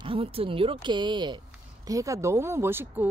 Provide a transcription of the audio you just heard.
아무튼 이렇게 대가 너무 멋있고.